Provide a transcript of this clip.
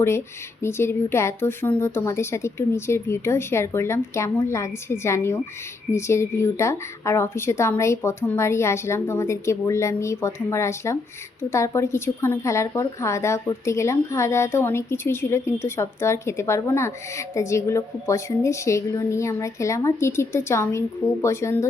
করে নিচের ভিউটা এত সুন্দর, তোমাদের সাথে একটু নিচের ভিউটাও শেয়ার করলাম, কেমন লাগছে জানিও নিচের ভিউটা। আর অফিসে তো আমরা এই প্রথমবারই আসলাম, তোমাদেরকে বললামই এই প্রথমবার আসলাম। তো তারপরে কিছুক্ষণ খেলার পর খাওয়া দাওয়া করতে গেলাম। খাওয়া দাওয়া তো অনেক কিছুই ছিল, কিন্তু সব তো আর খেতে পারবো না, তা যেগুলো খুব পছন্দের সেগুলো নিয়ে আমরা খেলাম। আর তিথির তো চাউমিন খুব পছন্দ।